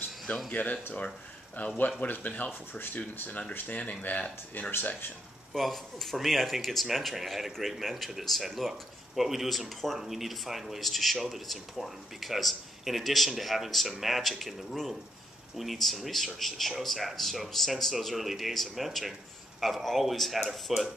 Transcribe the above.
Don't get it, or what has been helpful for students in understanding that intersection? Well, for me, I think it's mentoring. I had a great mentor that said, look, what we do is important. We need to find ways to show that it's important because in addition to having some magic in the room, we need some research that shows that. So since those early days of mentoring, I've always had a foot.